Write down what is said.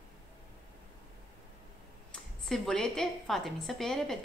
Se volete fatemi sapere perché.